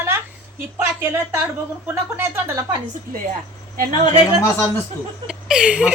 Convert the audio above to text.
ही पातेलं ताट बघून पुन्हा पुन्हा तोंडाला पाणी सुटलं या. यांना मसाला नसतो.